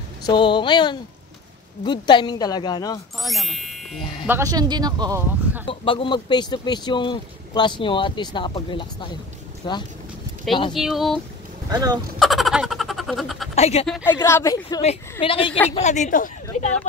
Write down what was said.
So, ngayon, good timing talaga, no? Oo naman. Yeah. Bakasyon din ako. Bago mag face to face yung class nyo, at least nakapag-relax tayo. Diba? Thank you. Ano? Ay, grabe! May nakikinig pala dito.